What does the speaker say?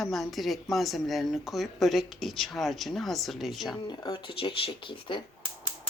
Hemen direkt malzemelerini koyup börek iç harcını hazırlayacağım. Üzerini örtecek şekilde.